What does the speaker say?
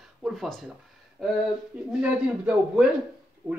والفاصله. ملي غادي نبداو ب when.